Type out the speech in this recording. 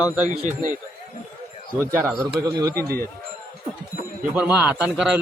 विशेष नाही इथं. 2-4 हजार रुपये कमी होतील त्याच्यात. ते पण मग हातान करायला.